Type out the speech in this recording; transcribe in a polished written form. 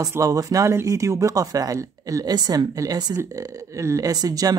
أصله وضفنا له ال ed وبقى فعل. الاسم ال s الجمع.